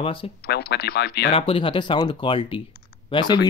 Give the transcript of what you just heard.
से, और आपको दिखाते हैं साउंड क्वालिटी। वैसे।